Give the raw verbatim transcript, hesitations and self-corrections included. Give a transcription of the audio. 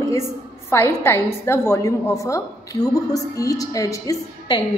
Is five times the volume of a cube whose each edge is ten.